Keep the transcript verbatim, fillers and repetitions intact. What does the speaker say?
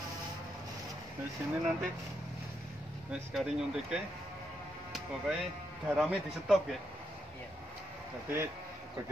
Di sini nanti wis kari nyuntike, pokoknya garamnya di stop ya. Iya. Jadi.